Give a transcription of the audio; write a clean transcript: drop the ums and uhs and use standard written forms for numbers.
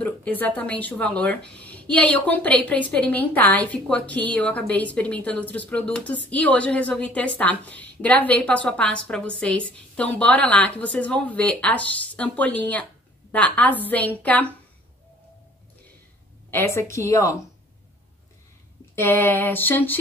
Exatamente o valor. E aí eu comprei pra experimentar e ficou aqui, eu acabei experimentando outros produtos e hoje eu resolvi testar. Gravei passo a passo pra vocês, então bora lá que vocês vão ver a ampolinha da Azenka. Essa aqui, ó, é chantilly.